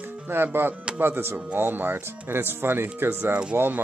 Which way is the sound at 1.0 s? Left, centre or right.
Right.